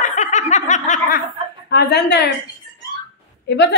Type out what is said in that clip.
Ah, Zander. Ibot.